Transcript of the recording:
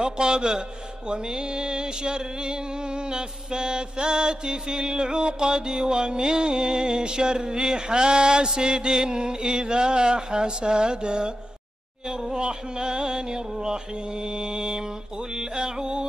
وقب، ومن شر النفاثات في العقد، ومن شر حاسد إذا حسد. الرحمن الرحيم. قل أعوذ.